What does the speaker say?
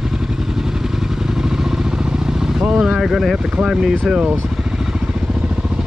Paul and I are going to have to climb these hills.